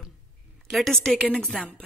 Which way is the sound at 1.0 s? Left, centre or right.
Centre.